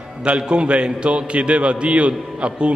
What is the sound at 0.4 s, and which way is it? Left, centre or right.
A man's voice, right.